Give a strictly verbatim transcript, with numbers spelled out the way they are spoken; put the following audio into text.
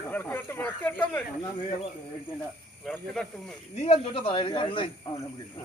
വിളക്ക് തട്ടും, വിളക്ക് തട്ടുന്ന്. എന്നാ നീ പേടിക്കണ്ട. വിളക്ക് തട്ടുന്ന്. നീ എന്തൊട്ട് പറയുന്നത്? അവനെ പിടിക്കണം.